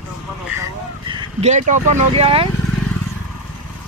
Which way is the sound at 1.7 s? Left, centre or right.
Right.